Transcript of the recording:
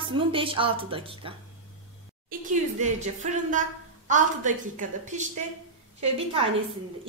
Maksimum 5-6 dakika. 200 derece fırında 6 dakikada pişti. Şöyle bir tanesini de.